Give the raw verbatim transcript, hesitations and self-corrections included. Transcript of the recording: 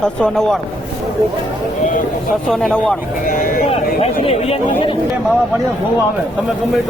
છસો નવ્વાણું, છસો ને નવ્વાણું. માવા પડ્યા સો આવે, તમે ગમે.